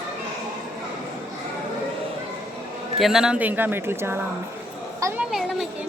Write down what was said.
కిందనంత ఇంకా మెట్లు చాలా ఉన్నాయి. అది మేము వెళ్దాం అయితే.